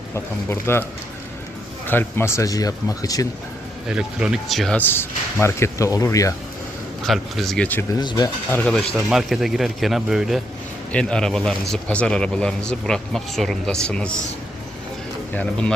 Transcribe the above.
Bakın burada kalp masajı yapmak için elektronik cihaz, markette olur ya, kalp krizi geçirdiniz ve arkadaşlar markete girerken böyle el arabalarınızı, pazar arabalarınızı bırakmak zorundasınız. Yani bunlar.